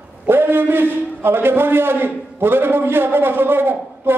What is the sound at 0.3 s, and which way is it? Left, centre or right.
A man's voice, right.